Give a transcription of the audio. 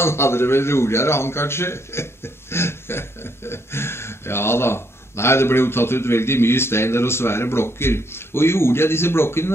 Han hadde det vel roligere, han kanskje. Ja da. Nei, det ble jo tatt ut veldig mye stein der og svære blokker. Og gjorde de av disse blokkene?